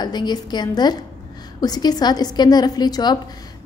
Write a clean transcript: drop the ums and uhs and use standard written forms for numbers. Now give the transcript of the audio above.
देंगे इसके अंदर। उसी के साथ इसके अंदर रफली चॉप्ड।